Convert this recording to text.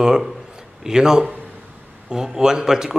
You know, one particular.